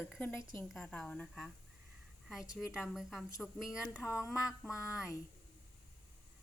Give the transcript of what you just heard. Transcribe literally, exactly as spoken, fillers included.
ดขึ้นได้จริงกับเรานะคะ ให้ชีวิตเรามีความสุขมีเงินทองมากมาย